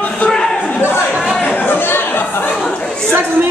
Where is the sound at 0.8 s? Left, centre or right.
Left.